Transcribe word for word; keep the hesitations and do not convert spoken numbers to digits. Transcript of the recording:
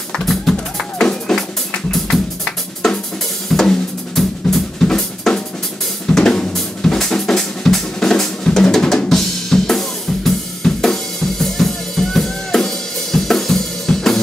(no speech)